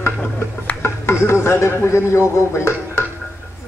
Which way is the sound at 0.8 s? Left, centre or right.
Left.